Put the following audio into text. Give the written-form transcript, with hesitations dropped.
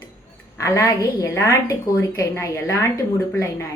అలాగే ఎలాంటి కోరికైనా, ఎలాంటి ముడుపులైనా.